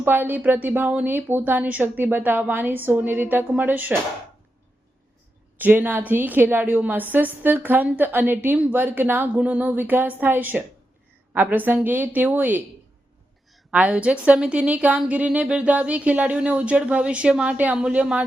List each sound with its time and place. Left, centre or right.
0.0 s a woman's voice: right
5.5 s a woman's voice: right
13.7 s a woman's voice: right